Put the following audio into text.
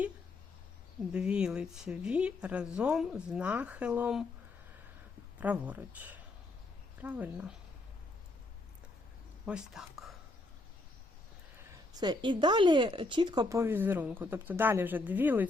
Дві лицьові разом з нахилом праворуч. Правильно? Ось так. Все. І далі чітко по візерунку. Тобто далі вже дві лицьові.